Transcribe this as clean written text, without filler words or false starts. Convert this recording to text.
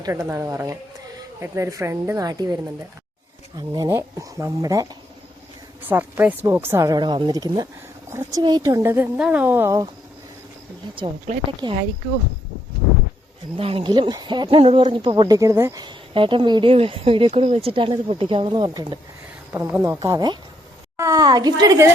ഉണ്ടെന്നാണ് പറഞ്ഞത്. ഏട്ടനൊരു ഫ്രണ്ട് നാട്ടിൽ വരുന്നുണ്ട്. അങ്ങനെ നമ്മുടെ സർപ്രൈസ് ബോക്സാണ് ഇവിടെ വന്നിരിക്കുന്നത്. കുറച്ച് വെയിറ്റ് ഉണ്ട്. അത് എന്താണാവോ? വല്ല ചോക്ലേറ്റൊക്കെ ആയിരിക്കുമോ? എന്താണെങ്കിലും ഏട്ടനോട് പറഞ്ഞിപ്പോൾ പൊട്ടിക്കരുത്, ഏട്ടൻ വീഡിയോ കൂടെ വെച്ചിട്ടാണ് ഇത് പൊട്ടിക്കാവുള്ളതെന്ന് പറഞ്ഞിട്ടുണ്ട്. അപ്പോൾ നമുക്ക് നോക്കാവേ. ആ ഗിഫ്റ്റ് എടുക്കുക.